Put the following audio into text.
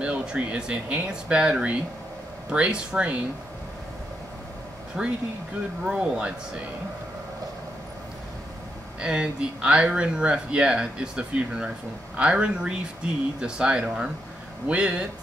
Military is enhanced battery, brace frame, pretty good roll, I'd say. And the Iron Ref, yeah, it's the fusion rifle. Iron Reef D, the sidearm, with